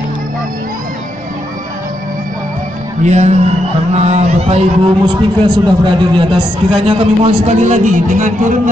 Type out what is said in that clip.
Ya, karena Bapak Ibu Muspika sudah berada di atas, kiranya kami mohon sekali lagi dengan kerendahan.